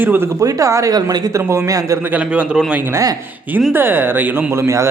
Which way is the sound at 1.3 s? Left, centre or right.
Right.